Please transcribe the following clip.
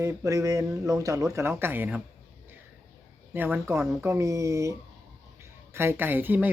บริเวณโรงจอดรถกับเล้าไก่นะครับ เนี่ยวันก่อนก็มี ไข่ไก่ที่ไม่